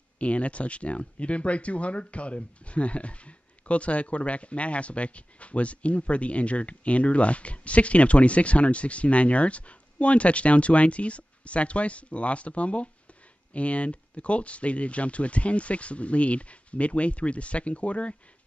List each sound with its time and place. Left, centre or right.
0.2 s speech: left